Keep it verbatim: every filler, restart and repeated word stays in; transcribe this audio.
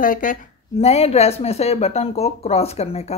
है कि नए ड्रेस में से बटन को क्रॉस करने का।